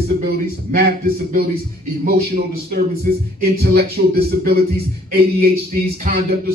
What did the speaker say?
Disabilities, math disabilities, emotional disturbances, intellectual disabilities, ADHDs, conduct.